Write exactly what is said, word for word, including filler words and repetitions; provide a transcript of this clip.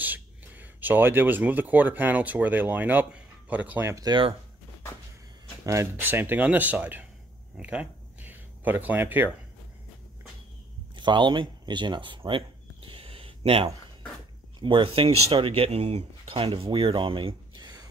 So all I did was move the quarter panel to where they line up, put a clamp there, and I did the same thing on this side. Okay, put a clamp here. Follow me? Easy enough, right? Now, where things started getting kind of weird on me